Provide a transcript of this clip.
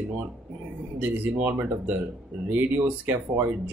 There is involvement of the radioscaphoid